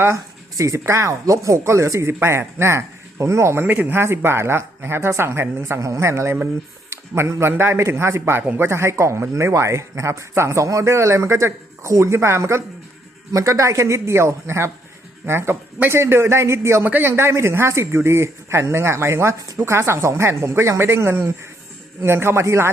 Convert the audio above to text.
49ลบ6ก็เหลือ 48นะผมบอกมันไม่ถึง 50 บาทแล้วนะครับถ้าสั่งแผ่นหนึ่งสั่งของแผ่นอะไรมันได้ไม่ถึง 50 บาท ผมก็จะให้กล่องมันไม่ไหวนะครับ สั่ง2ออเดอร์อะไรมันก็จะคูณขึ้นมามันก็ได้แค่นิดเดียวนะครับนะก็ไม่ใช่เดินได้นิดเดียวมันก็ยังได้ไม่ถึง 50 อยู่ดีแผ่นหนึ่งอ่ะหมายถึงว่าลูกค้าสั่ง2แผ่นผมก็ยังไม่ได้เงินเข้ามาที่ร้าน